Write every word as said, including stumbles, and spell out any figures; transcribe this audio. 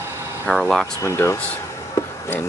Power locks windows and